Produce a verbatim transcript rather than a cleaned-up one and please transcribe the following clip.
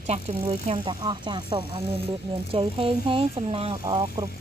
ចាស់ជំនួយខ្ញុំទាំងអស់ចាសូមឲ្យមានលាភមានជ័យហេងហេងសំណាងល្អគ្រប់។